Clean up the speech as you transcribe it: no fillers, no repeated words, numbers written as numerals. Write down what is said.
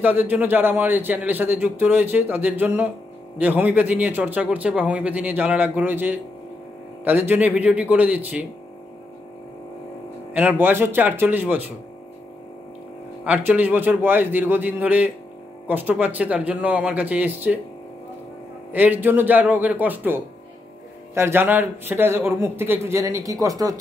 তাদের জন্য যারা আমার এই চ্যানেলের সাথে যুক্ত রয়েছে, তাদের জন্য যে হোমিওপ্যাথি নিয়ে চর্চা করছে বা হোমিওপ্যাথি নিয়ে জানার আগ্রহ রয়েছে, তাদের জন্য এই ভিডিওটি করে দিচ্ছি। এনার বয়স হচ্ছে 48 বছর। 48 বছর বয়স, দীর্ঘদিন ধরে কষ্ট পাচ্ছে, তার জন্য আমার কাছে এসছে। এর জন্য যা রোগের কষ্ট তার জানার, সেটা ওর মুখ থেকে একটু জেনে নিই কী কষ্ট হচ্ছে।